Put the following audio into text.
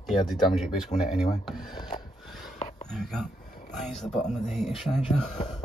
Yeah, I did damage it, but it's coming out anyway. There we go. There's the bottom of the heat exchanger.